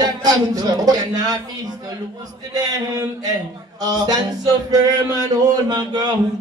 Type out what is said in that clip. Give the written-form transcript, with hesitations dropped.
Cannot be so lose to them. Eh. Stand so firm and hold my ground.